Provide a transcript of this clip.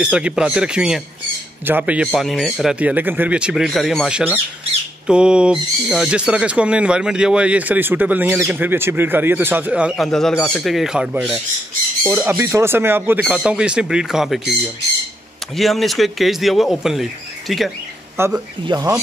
इस तरह की परातें रखी हुई हैं जहाँ पे ये पानी में रहती है, लेकिन फिर भी अच्छी ब्रीड कर रही है माशाल्लाह। तो जिस तरह का इसको हमने इन्वायरमेंट दिया हुआ है ये इसके लिए सूटेबल नहीं है, लेकिन फिर भी अच्छी ब्रीड कर रही है। तो हिसाब से अंदाज़ा लगा सकते हैं कि एक हार्ड बर्ड है। और अभी थोड़ा सा मैं आपको दिखाता हूँ कि इसने ब्रीड कहाँ पे की हुई है। ये हमने इसको एक केज दिया हुआ है ओपनली, ठीक है। अब यहाँ।